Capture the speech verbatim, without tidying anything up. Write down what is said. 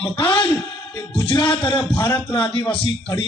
મકાન એ ગુજરાત અને ભારતના આદિવાસી કડી.